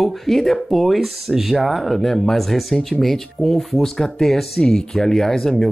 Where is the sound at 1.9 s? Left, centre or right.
Centre.